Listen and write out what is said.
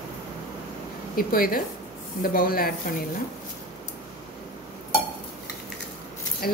இப்போ இதை இந்த பவுலில் ஆட் பண்ணிடலாம்.